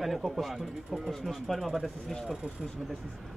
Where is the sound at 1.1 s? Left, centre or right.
Centre.